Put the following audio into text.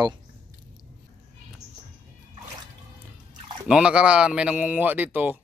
Nung nakaraan may nangunguha dito.